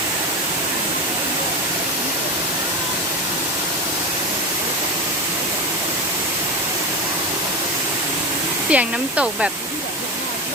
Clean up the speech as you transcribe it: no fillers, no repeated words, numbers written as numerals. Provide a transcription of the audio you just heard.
เสียงน้ำตกแบบ